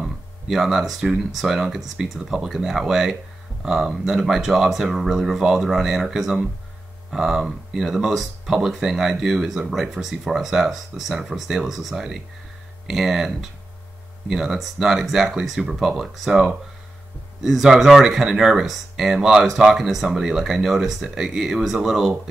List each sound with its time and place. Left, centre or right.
0.0 s speech: centre